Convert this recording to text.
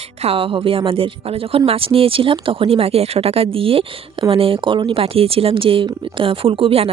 খাওয়া হবে আমাদের। তাহলে যখন মাছ নিয়েছিলাম তখনই মাকে 100 টাকা দিয়ে মানে কলোনি পাঠিয়েছিলাম যে ফুলকপি আনা।